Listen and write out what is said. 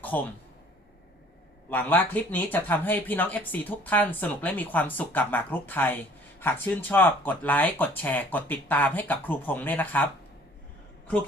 คม หวังว่าคลิปนี้จะทำให้พี่น้อง FC ทุกท่านสนุกและมีความสุขกับหมากรุกไทย หากชื่นชอบกดไลค์ กดแชร์ กดติดตามให้กับครูพงษ์ด้วยนะครับ ครู